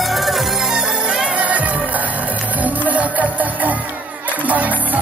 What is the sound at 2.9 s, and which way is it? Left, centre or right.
Music, right.